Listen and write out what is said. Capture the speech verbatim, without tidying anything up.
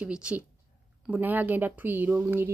Biki mbu naye agenda tuyiira olunyiriri.